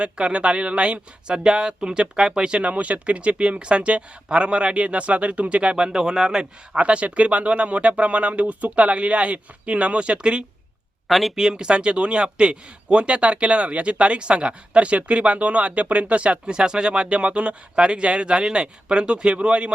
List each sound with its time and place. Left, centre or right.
0.0 s speech: right
11.1 s speech: centre
11.3 s speech: centre